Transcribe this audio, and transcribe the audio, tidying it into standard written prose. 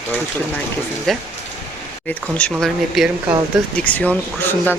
Kültür Merkezi'nde. Evet, konuşmalarım hep yarım kaldı. Diksiyon kursundan.